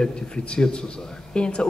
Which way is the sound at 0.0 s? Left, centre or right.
Left.